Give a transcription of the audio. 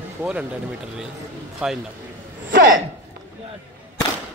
400 meter race final. Set.